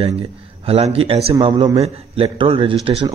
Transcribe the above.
जाएंगे। हालांकि ऐसे मामलों में इलेक्टोरल रजिस्ट्रेशन।